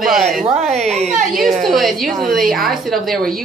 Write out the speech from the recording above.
Right. I'm not used to it. Usually I sit over there where you